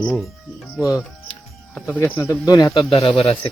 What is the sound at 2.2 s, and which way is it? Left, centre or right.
Speech, left.